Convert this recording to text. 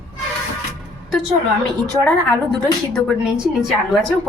তো চলো আমি ইঁচড় আর আলু দুটোই সিদ্ধ করে নিয়েছি, নিচে আলু আছে, উপরে।